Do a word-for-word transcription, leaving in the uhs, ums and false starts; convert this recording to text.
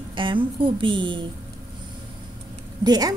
M kubik. D M.